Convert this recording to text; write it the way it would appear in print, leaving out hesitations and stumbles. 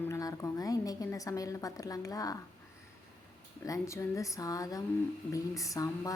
நல்லா இருக்கோங்க. இன்றைக்கி என்ன சமையல்னு பார்த்துடலாங்களா? லஞ்ச் வந்து சாதம், பீன்ஸ் சாம்பார்.